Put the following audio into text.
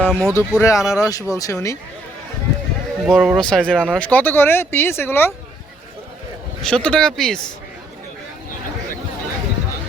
মধুপুরের আনারস বলছে উনি, বড় বড় সাইজের আনারস। কত করে পিস এগুলো? 70 টাকা পিস।